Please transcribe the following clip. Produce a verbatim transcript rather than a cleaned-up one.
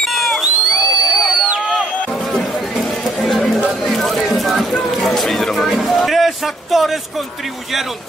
Tres actores contribuyeron.